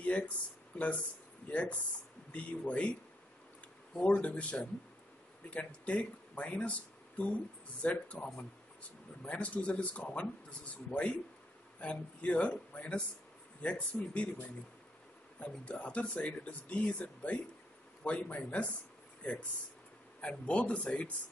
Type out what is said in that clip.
Dx plus x dy whole division, we can take minus 2z common. So when minus 2z is common, this is y, and here minus x will be remaining, and the other side it is dz by y minus x, and both the sides.